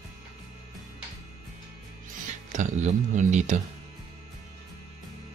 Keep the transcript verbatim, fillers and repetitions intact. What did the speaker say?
Ta ướm hơn nitơ.